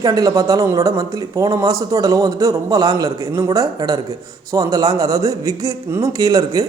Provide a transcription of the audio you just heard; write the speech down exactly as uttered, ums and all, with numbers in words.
Candle பார்த்தாலும் உங்களோட monthly போன மாதத்தோட லோ வந்துட்டு ரொம்ப லாங்கில் இருக்குது, இன்னும் கூட இடம் இருக்குது. ஸோ அந்த லாங், அதாவது விக்கு இன்னும் கீழே இருக்குது.